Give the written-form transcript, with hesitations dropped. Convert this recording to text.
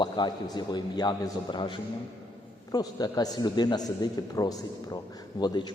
Плакатів з його ім'ям і зображенням. Просто якась людина сидить і просить про водичку.